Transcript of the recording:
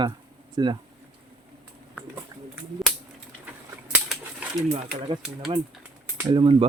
Sila. Yun mga kalagas, may laman. May laman ba?